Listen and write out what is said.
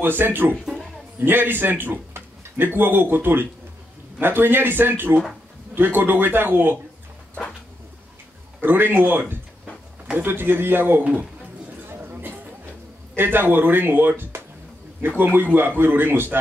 Central, Nyeri Central nĩkuo gũkũ tũrĩ, na twĩ Nyeri Central twĩ kũndũ gwĩtagwo Ruring Ward. Nĩ tũtigĩthiaga ũguo, ĩtagwo Ruring Ward, nĩkuo mũiguaga kwĩ Ruring.